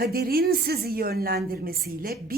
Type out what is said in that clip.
Kaderin sizi yönlendirmesiyle bir